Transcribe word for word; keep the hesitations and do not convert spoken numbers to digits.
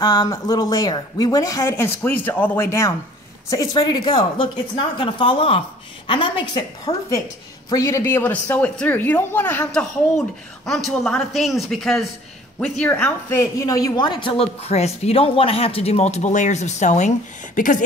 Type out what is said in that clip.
um, little layer. We went ahead and squeezed it all the way down. So it's ready to go. Look, it's not gonna fall off. And that makes it perfect for you to be able to sew it through. You don't wanna have to hold onto a lot of things because with your outfit, you know, you want it to look crisp. You don't wanna have to do multiple layers of sewing because